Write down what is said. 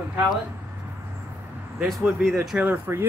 Pallet, this would be the trailer for you.